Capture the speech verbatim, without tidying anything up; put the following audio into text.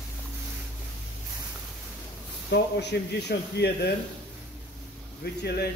sto osiemdziesiąt jeden wycielenie.